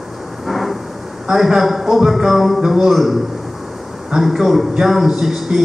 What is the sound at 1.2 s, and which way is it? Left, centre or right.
A man's voice, centre.